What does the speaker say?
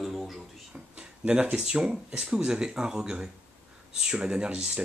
Aujourd'hui. Dernière question, est-ce que vous avez un regret sur la dernière législature?